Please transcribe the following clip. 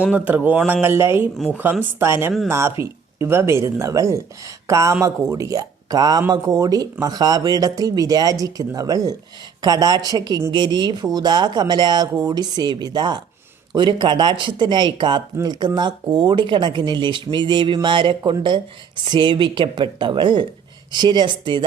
മൂന്ന് ത്രികോണങ്ങളിലായി മുഖം, സ്തനം, നാഭി ഇവ വരുന്നവൾ. കാമകോടിക, കാമകോടി മഹാപീഠത്തിൽ വിരാജിക്കുന്നവൾ. കടാക്ഷ കിങ്കരീഭൂത കമലാകോടി സേവിത, ഒരു കടാക്ഷത്തിനായി കാത്തു നിൽക്കുന്ന കോടിക്കണക്കിന് ലക്ഷ്മി ദേവിമാരെ കൊണ്ട് സേവിക്കപ്പെട്ടവൾ. ശിരസ്ഥിത.